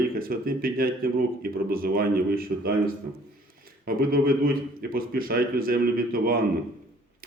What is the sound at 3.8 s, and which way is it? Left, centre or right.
Speech, right.